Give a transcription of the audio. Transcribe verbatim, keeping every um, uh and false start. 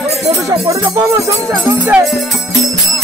Photoshop Photoshop, zoom से zoom से।